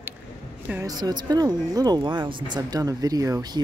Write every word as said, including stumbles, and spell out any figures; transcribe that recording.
Guys, so it's been a little while since I've done a video here.